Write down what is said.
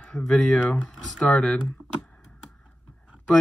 Video started. But